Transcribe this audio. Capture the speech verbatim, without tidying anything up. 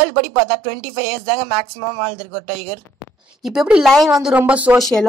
படி பார்த்தா twenty five years தாங்க மேக்ஸிமம் வாழ்ந்துருக்கு ஒரு டைகர். இப்போ எப்படி லயன் வந்து ரொம்ப சோஷியல்.